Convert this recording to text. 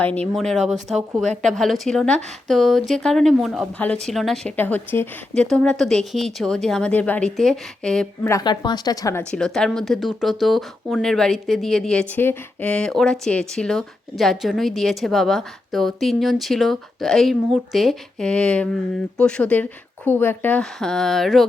হয়নি। মনের অবস্থাও খুব একটা ভালো ছিল না। তো যে কারণে মন ভালো ছিল না সেটা হচ্ছে যে তোমরা তো দেখেইছো যে আমাদের বাড়িতে রাকার 5টা ছানা ছিল, তার মধ্যে দুটো তো অন্যের বাড়িতে দিয়ে দিয়েছে, ওরা চেয়েছিল যার জন্যই দিয়েছে বাবা। তো তিনজন ছিল। তো এই মুহূর্তে পশুদের খুব একটা রোগ।